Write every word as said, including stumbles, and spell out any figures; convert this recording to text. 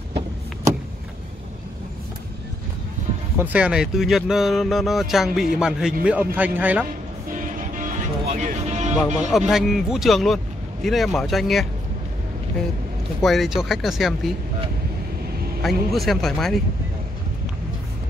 Con xe này tư nhân nó, nó, nó trang bị màn hình với âm thanh hay lắm. Vâng, vâng, âm thanh vũ trường luôn. Tí nữa em mở cho anh nghe. Em quay đây cho khách nó xem tí. Anh cũng cứ xem thoải mái đi.